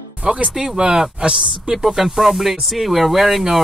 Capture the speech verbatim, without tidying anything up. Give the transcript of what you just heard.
Okay, Steve, uh, as people can probably see, we're wearing our